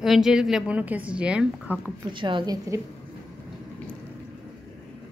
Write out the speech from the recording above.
Öncelikle bunu keseceğim. Kalkıp bıçağı getirip.